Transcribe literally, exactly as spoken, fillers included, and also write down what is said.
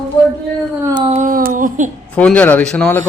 Phone చేయాలా రిషన్ వాళ్ళకి?